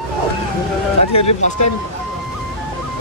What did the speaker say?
साथीहरूले first time.